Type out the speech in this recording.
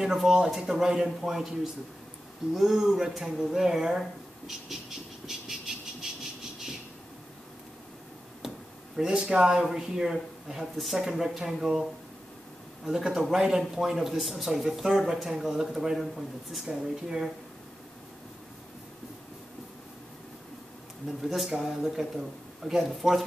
Interval, I take the right endpoint, here's the blue rectangle there. For this guy over here, I have the second rectangle. I look at the right endpoint of this, I'm sorry, the third rectangle, I look at the right endpoint, that's this guy right here. And then for this guy, I look at the, again, the fourth